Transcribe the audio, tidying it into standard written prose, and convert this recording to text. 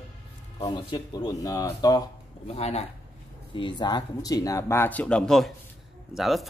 Còn một chiếc cối đủn to 42 này thì giá cũng chỉ là 3 triệu đồng thôi, giá rất.